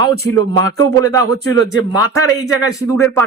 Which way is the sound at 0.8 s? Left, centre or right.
Centre.